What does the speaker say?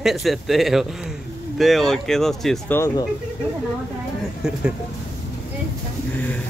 Ese Teo, Teo, que sos chistoso.